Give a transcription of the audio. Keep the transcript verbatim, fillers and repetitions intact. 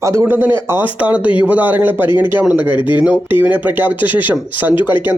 അതുകൊണ്ട് തന്നെ ആ സ്ഥാനത്ത് യുവതാരങ്ങളെ പരിഗണിക്കാമെന്ന് കരുതിയിരുന്നു. ടീമിനെ പ്രഖ്യാപിച്ച ശേഷം സഞ്ജു കളിക്കാൻ.